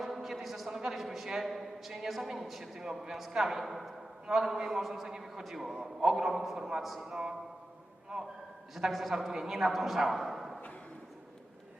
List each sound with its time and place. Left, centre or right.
0.0 s a sound: centre
0.9 s a woman's voice: centre
7.1 s a man's voice: centre